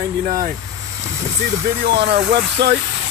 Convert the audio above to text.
You can see the video on our website.